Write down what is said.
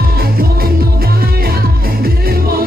To nowa ja, było.